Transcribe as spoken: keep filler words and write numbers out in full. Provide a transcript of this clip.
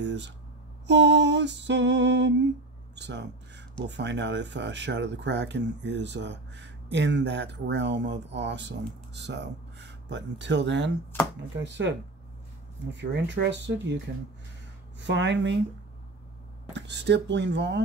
Is awesome. So we'll find out if uh, Shadow the Kraken is uh, in that realm of awesome. So, but until then, like I said, if you're interested, you can find me, Stippling Vaughn.